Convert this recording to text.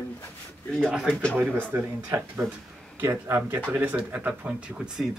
Yeah, I think the body was still intact, but Keatlegile said at that point he could see